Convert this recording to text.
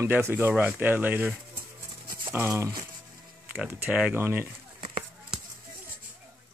I'm definitely gonna rock that later. Got the tag on it.